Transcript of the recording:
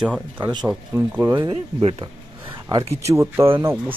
হয় তাহলে সফট করে বেটার। আর কিচ্ছু করতে হয় না।